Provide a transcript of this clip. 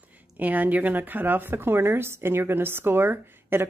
And you're going to cut off the corners and you're going to score at a